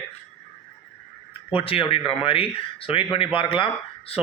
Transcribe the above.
போச்சு அப்படின்ற மாதிரி. ஸோ வெயிட் பண்ணி பார்க்கலாம். ஸோ.